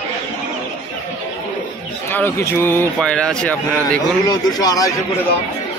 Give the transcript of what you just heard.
আরও কিছু পায়রা আছে, আপনারা দেখুন। 200-250 করে দাম।